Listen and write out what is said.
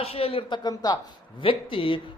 ಭಾಷೆಯಲ್ಲಿರ್ತಕ್ಕಂಥ ವ್ಯಕ್ತಿ.